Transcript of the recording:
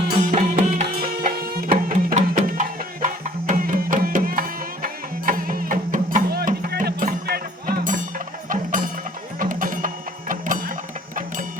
(no speech)